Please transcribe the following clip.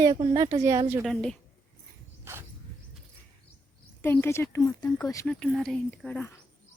చేయకుండా అట్లా చేయాలి చూడండి. టెంకాయ చెట్టు మొత్తం కోసినట్టున్నారు ఇంటికాడ.